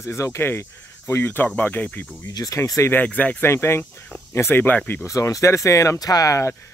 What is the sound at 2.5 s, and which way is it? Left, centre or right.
Speech, left.